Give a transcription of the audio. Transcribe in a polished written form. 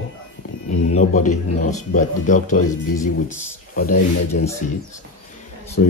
Nobody knows, but the doctor is busy with other emergencies. So.